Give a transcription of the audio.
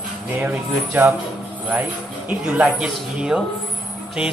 Very good job, right? If you like this video, please.